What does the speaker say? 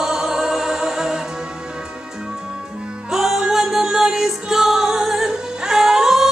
But when the money's gone and